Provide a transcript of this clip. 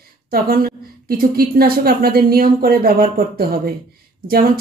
তখন কিছু কীটনাশক আপনাদের নিয়ম করে ব্যবহার করতে হবে। যেমন